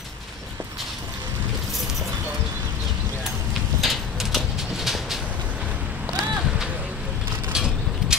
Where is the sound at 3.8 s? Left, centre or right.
Centre.